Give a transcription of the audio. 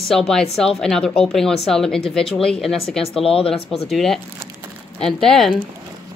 Sell by itself, and now they're opening on selling them individually, and that's against the law. They're not supposed to do that. And then